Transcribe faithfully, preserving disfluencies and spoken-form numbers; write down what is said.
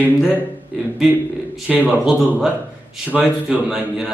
Şeyimde bir şey var, hodl var. Shiba'yı tutuyorum ben genelde.